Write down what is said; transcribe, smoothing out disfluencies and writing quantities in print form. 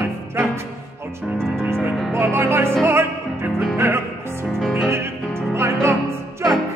Jack, how changed it is when you are by my side, what different air I seem to breathe into my lungs, Jack.